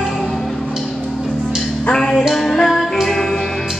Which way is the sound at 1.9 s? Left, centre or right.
Centre.